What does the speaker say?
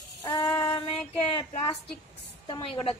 මේකේ ප්ලාස්ටික්ස් තමයි ගොඩක්.